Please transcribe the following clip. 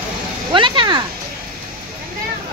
कोना कहाँ?